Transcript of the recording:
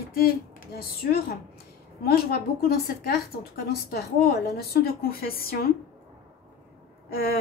Bien sûr. Moi, je vois beaucoup dans cette carte, en tout cas dans ce tarot, la notion de confession.